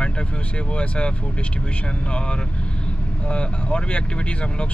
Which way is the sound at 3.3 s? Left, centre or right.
Left.